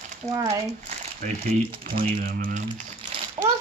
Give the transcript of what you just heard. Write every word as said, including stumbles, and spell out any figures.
Why? I hate plain M and M's. Well,